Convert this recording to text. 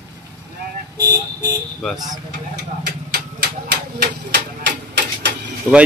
बस। तो भाई।